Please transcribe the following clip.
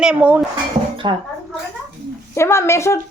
মৌন খা। এমা মেশো।